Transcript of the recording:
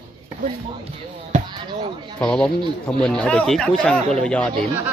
Pha bóng thông minh ở vị trí cuối sân của Lê Do điểm.